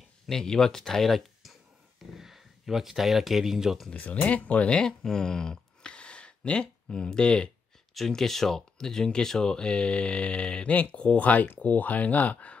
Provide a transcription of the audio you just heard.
ね、岩木平競輪場って言うんですよね。これね。うん。ね。うん。で、準決勝。で、準決勝、ね、後輩が、